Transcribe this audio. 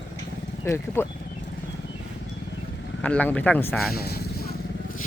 เออคือบ่ หันหลังไปทางสาหนอ